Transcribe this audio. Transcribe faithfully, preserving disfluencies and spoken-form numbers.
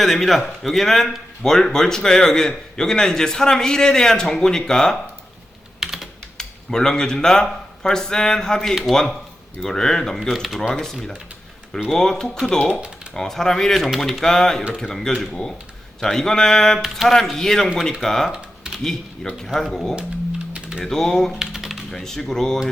됩니다. 여기는 뭘, 뭘 추가해요? 여기, 여기는 이제 사람 일에 대한 정보니까 뭘 넘겨준다? person hobby 일 이거를 넘겨주도록 하겠습니다. 그리고 talk도 어, 사람 일의 정보니까 이렇게 넘겨주고, 자, 이거는 사람 이의 정보니까 이 이렇게 하고 얘도 이런 식으로.